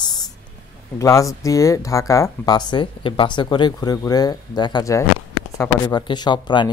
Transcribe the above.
Glass দিয়ে ঢাকা বাসে, এই বাসে করে ঘুরে ঘুরে দেখা যায় সাফারি পার্কের সব প্রাণী।